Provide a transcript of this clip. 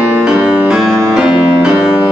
(no speech)